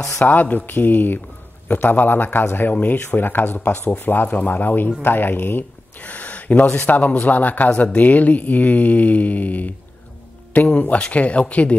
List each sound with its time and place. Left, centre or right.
0.2 s a man's voice: left
6.0 s a man's voice: left
10.7 s speech: left